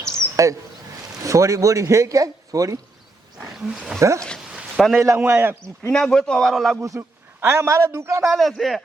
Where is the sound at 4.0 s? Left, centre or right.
Right.